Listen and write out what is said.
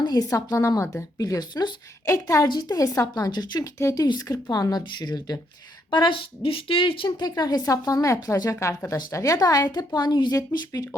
Hesaplanamadı biliyorsunuz. Ek tercihte hesaplanacak. Çünkü TYT 140 puanla düşürüldü. Baraj düştüğü için tekrar hesaplanma yapılacak arkadaşlar. Ya da AYT puanı 171.